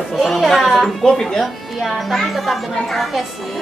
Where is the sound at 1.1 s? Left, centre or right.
Centre.